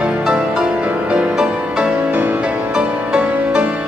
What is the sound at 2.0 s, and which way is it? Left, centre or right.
Music, right.